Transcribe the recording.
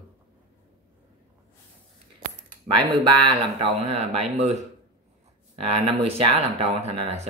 73 làm tròn là 70, 56 làm tròn thành là.